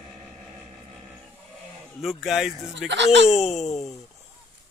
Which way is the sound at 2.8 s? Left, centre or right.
Right.